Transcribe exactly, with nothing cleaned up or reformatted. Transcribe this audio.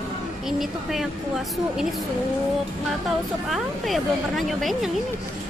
Ini tuh kayak kuah sup, ini sup, nggak tahu sup apa ya, belum pernah nyobain yang ini.